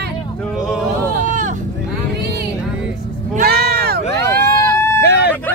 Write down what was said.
2, 3, go! Go!